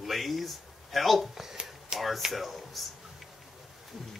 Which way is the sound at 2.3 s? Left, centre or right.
Centre.